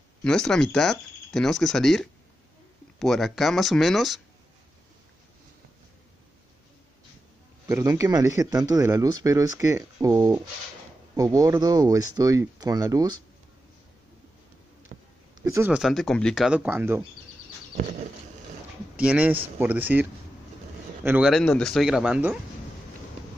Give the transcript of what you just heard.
Nuestra mitad. Tenemos que salir por acá más o menos. Perdón que me aleje tanto de la luz, pero es que o bordo o estoy con la luz. Esto es bastante complicado cuando tienes, por decir, el lugar en donde estoy grabando.